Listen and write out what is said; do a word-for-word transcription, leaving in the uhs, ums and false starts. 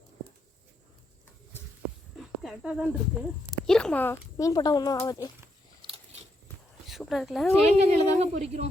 கரெக்டாக தான் இருக்கு. இருக்குமா, மீன் போட்டால் ஒன்றும் ஆகாது. சூப்பராக இருக்குல்ல? தேங்காய் எண்ணெயில தாங்க பொரிக்கிறோம்.